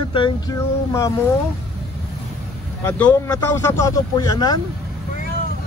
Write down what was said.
Thank you, Mamo. Padong nataw sa to ato puyanan.